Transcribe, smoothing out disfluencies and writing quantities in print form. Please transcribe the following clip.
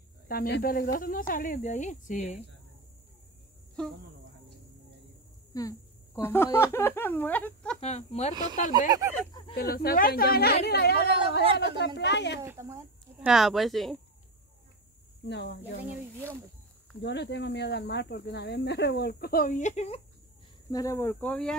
También peligroso no salir de ahí. Sí. ¿Cómo no vas a salir de ahí? ¿Cómo dice? Muerto. Ah, muerto tal vez. Que lo saquen ya muerto. Allá a la otra playa. Ah, pues sí. No, yo no. Yo le tengo miedo al mar porque una vez me revolcó bien. Me revolcó bien.